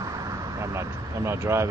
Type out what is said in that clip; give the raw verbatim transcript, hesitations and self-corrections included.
I'm not I'm not driving.